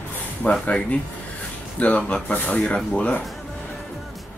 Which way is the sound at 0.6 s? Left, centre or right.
Left.